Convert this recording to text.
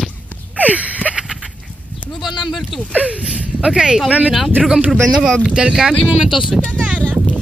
Próba number two. Okej, mamy drugą próbę, nowa butelka. I momentosy.